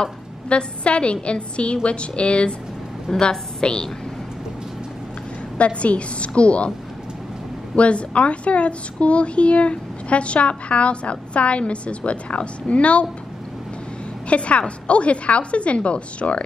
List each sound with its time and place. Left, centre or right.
0.5 s a woman's voice: left
5.6 s a woman's voice: left
7.7 s a woman's voice: left
14.3 s a woman's voice: left